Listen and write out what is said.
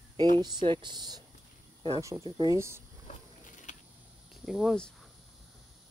86 actual degrees. It was.